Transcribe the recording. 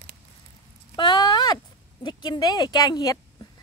ป๊าด อยากกินเด้ แกงเห็ด